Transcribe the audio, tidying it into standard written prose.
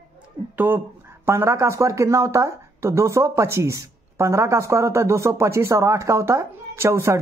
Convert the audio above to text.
तो 15 का स्क्वायर कितना होता है, तो 225, 15 का स्क्वायर होता है 225 और 8 का होता है 64।